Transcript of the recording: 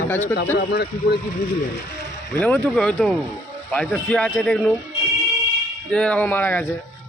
কাজ করতেন। আপনারা কি করে কি বুঝলেন? বুঝলাম তো, হয়তো বাড়িতে শুয়ে আছে, দেখলুম যে এরকম মারা গেছে।